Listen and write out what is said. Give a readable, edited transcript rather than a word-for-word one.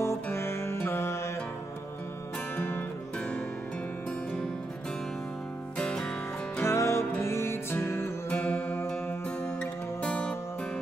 Open my heart, Lord. Help me to love.